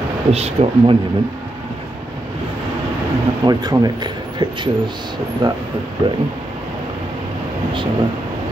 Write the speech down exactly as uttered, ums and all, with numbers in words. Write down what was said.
The Scott Monument. Iconic pictures that that would bring. Let's have a